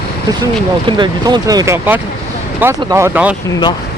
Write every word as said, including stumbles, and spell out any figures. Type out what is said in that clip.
됐습니다. 근데 이상한 차에 제가 빠져, 빠져 나와, 나왔습니다.